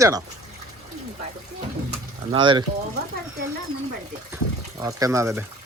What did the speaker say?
ആണോ? എന്നാ അതെ. ഓക്കെ, എന്നാ അതെ.